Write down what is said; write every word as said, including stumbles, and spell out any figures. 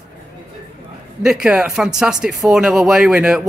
Nick, a fantastic four nil away win.